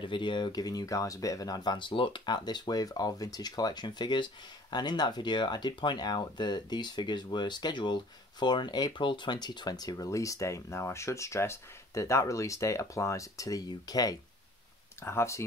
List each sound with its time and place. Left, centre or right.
0.0 s speech: left
3.8 s speech: left
10.0 s speech: left
15.0 s speech: left